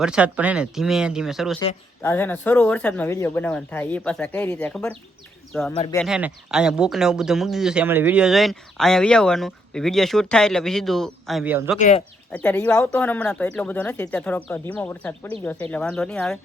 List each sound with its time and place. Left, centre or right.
0.0 s speech: centre
1.5 s speech: centre
5.7 s speech: centre
6.0 s speech: centre
11.8 s speech: left
12.3 s speech: centre